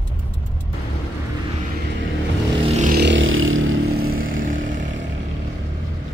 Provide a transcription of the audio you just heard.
(no speech)